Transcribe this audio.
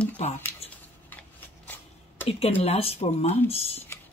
Packed. It can last for months.